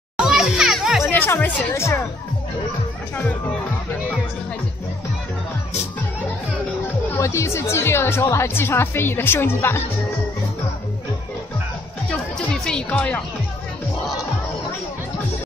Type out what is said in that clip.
我那上面写的是，上面别说太近。我第一次记这个的时候，把它记成了非遗的升级版，就比非遗高一点。